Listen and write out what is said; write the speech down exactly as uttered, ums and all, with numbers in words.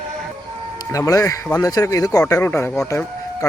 നമ്മൾ വന്നുവെച്ചാൽ ഇത് കോട്ടയം റൂട്ടാണ്. കോട്ടയം.